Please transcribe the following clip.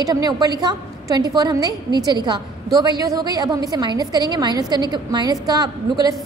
8 हमने ऊपर लिखा, 24 हमने नीचे लिखा, दो वैल्यूज हो गई। अब हम इसे माइनस करेंगे, माइनस करने के माइनस का ब्लू कलर से।